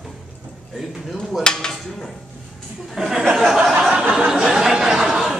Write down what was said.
It knew what it was doing.